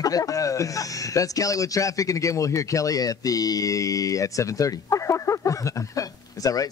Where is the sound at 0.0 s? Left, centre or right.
Left.